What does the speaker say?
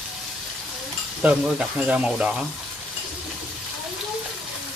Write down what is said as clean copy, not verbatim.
Tôm có gạch nó ra màu đỏ.